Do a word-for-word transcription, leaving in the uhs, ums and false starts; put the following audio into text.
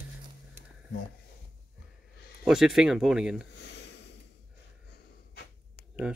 Nå. Prøv at sætte fingeren på den igen. Så.